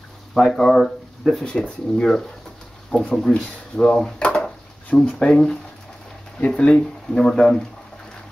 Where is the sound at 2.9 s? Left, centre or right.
Left.